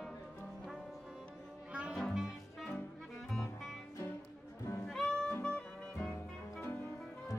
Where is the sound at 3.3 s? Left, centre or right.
Centre.